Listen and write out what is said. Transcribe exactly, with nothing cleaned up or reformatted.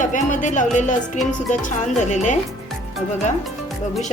डब्यामध्ये लावलेलं आईस्क्रीम सुद्धा छान झालेलं आहे. बघा, बघू शकता.